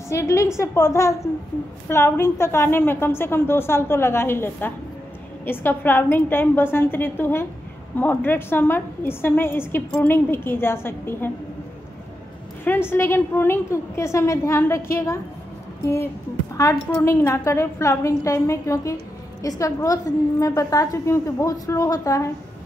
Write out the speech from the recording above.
Seedling से पौधा flowering तक आने में कम से कम 2 साल तो लगा ही लेता है। इसका फ्लावरिंग टाइम बसंत ऋतु है, मॉडरेट समर। इस समय इसकी प्रूनिंग भी की जा सकती है फ्रेंड्स, लेकिन प्रूनिंग के समय ध्यान रखिएगा कि हार्ड प्रूनिंग ना करें फ्लावरिंग टाइम में, क्योंकि इसका ग्रोथ मैं बता चुकी हूँ कि बहुत स्लो होता है।